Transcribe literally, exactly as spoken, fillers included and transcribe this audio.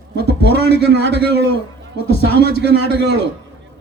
ಮತ್ತು ಪೌರಾಣಿಕ ನಾಟಕಗಳು ಮತ್ತು ಸಾಮಾಜಿಕ ನಾಟಕಗಳು.